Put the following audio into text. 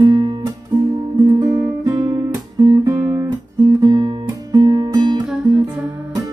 (no speech)